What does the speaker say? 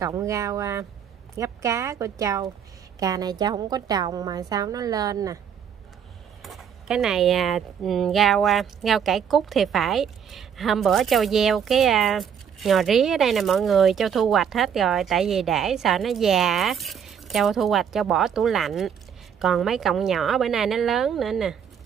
Cọng rau gắp cá của Châu. Cà này Châu không có trồng mà sao nó lên nè. Cái này rau cải cúc thì phải. Hôm bữa Châu gieo cái ngò rí ở đây nè mọi người, Châu thu hoạch hết rồi, tại vì để sợ nó già, Châu thu hoạch cho bỏ tủ lạnh. Còn mấy cọng nhỏ bữa nay nó lớn nữa nè.